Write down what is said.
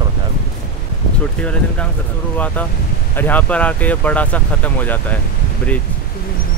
छुट्टी वाले दिन काम कर शुरू हुआ था और यहाँ पर आके ये बड़ा सा ख़त्म हो जाता है ब्रिज।